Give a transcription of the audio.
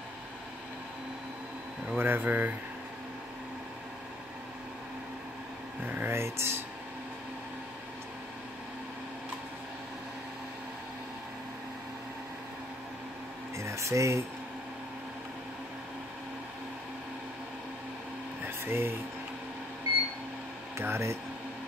Or whatever. Alright. Hit F8. F8. Got it.